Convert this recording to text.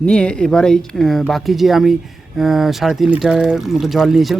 নিয়ে এবার এই বাকি যে আমি 3.5 লিটারের মতো জল নিয়েছিলাম।